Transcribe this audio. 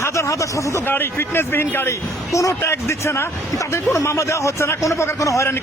হাজার হাজার শত শত গাড়ি, ফিটনেসবিহীন গাড়ি, কোনো ট্যাক্স দিচ্ছে না, তাদের কোনো মামলা দেওয়া হচ্ছে না, কোনো প্রকার কোনো হয়রানি।